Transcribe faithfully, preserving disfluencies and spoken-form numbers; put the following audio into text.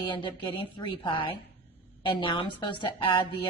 End up getting three pi. And now I'm supposed to add the